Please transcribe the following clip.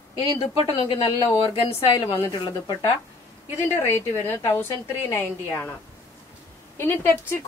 ഇനി ദുപ്പട്ട നോക്കി, നല്ല ഓർഗൻസായിൽ വന്നിട്ടുള്ള ദുപ്പട്ട. ഇതിന്റെ റേറ്റ് വരുന്നത് 1390 ആണ്. ഇനി തെപ്ചി.